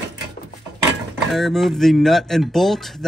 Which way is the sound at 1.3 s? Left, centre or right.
Centre.